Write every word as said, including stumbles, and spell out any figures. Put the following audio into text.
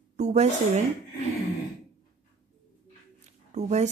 Two by seven, two by.